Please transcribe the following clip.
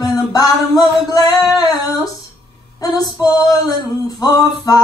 In the bottom of a glass and a spoiling for 5.